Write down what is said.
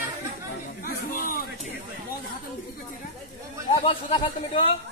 বল সোজা ফেলতে মিঠু।